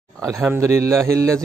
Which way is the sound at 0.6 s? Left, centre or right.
Right.